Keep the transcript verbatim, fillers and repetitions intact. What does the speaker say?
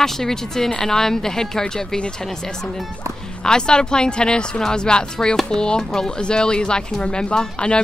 Ashley Richardson and I'm the head coach at Vinatennis Essendon. I started playing tennis when I was about three or four, or as early as I can remember. I know